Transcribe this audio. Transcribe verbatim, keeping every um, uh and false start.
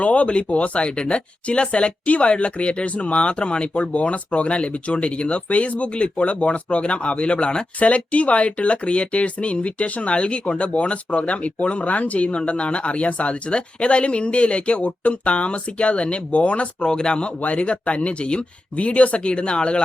Globally pose ആയിട്ടുണ്ട്. ചില selective ആയിട്ടുള്ള ക്രിയേറ്റേഴ്സിന് മാത്രമാണ് ഇപ്പോൾ ബോണസ് പ്രോഗ്രാം ലഭിച്ചുകൊണ്ടിരിക്കുന്നത്. ഫേസ്ബുക്കിൽ ഇപ്പോൾ bonus programme available ആണ്. സെലക്റ്റീവ് ആയിട്ടുള്ള ക്രിയേറ്റേഴ്സിന് ഇൻവിറ്റേഷൻ നൽകിക്കൊണ്ട് ബോണസ് പ്രോഗ്രാം ഇപ്പോഴും റൺ ചെയ്യുന്നുണ്ടെന്നാണ് അറിയാൻ സാധിച്ചത്. ഏതായാലും ഇന്ത്യയിലേക്ക് ഒട്ടും താമസിക്കാതെ തന്നെ ബോണസ് പ്രോഗ്രാം വരിക തന്നെ ചെയ്യും. വീഡിയോസ് ഒക്കെ ഇടുന്ന ആളുകൾ.